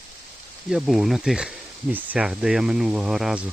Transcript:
Я був на тих місцях, де я минулого разу.